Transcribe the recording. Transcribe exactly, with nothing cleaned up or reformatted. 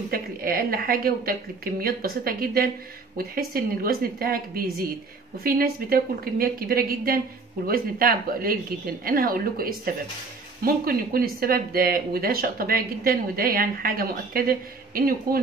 تاكلي أقل حاجة وتاكلي بكميات بسيطة جدا وتحسي ان الوزن بتاعك بيزيد، وفي ناس بتاكل كميات كبيرة جدا والوزن بتاعك بقى قليل جدا. أنا هقول لكم إيه السبب. ممكن يكون السبب ده، وده شيء طبيعي جدا، وده يعني حاجة مؤكدة، ان يكون.